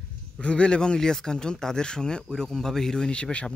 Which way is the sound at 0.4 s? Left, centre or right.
Left.